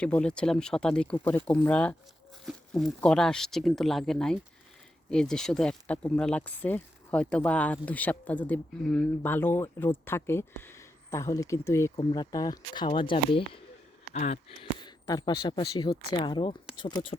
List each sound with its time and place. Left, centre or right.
0.0 s speech: centre